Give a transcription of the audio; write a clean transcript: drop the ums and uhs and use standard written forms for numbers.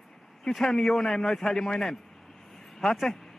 You tell me your name and I tell you my name. That's it.